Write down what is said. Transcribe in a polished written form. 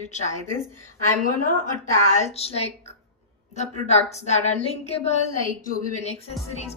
Try this. I'm gonna attach like the products that are linkable, like जो भी मैंने accessories.